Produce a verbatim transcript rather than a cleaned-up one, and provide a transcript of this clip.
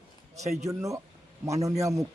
সেই জন্য মাননীয় মুখ্য।